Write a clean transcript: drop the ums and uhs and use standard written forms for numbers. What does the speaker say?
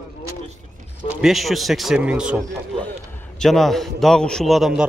580 000 сом. Жана дагы ушул адамдар.